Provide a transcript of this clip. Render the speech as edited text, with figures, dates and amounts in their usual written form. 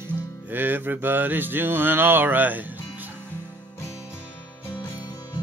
Everybody's doing all right.